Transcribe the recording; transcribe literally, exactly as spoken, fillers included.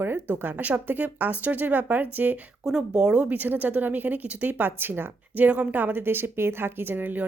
দোকান। আর সব থেকে আশ্চর্যের ব্যাপার যে কোনো বড় বিছানা চাদর আমি এখানে কিছুতেই পাচ্ছি না, যেরকমটা আমাদের দেশে পেয়ে থাকি জেনারেলি।